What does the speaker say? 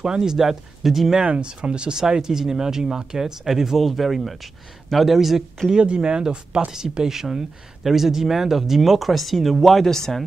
One is that the demands from the societies in emerging markets have evolved very much. Now there is a clear demand of participation, there is a demand of democracy in a wider sense.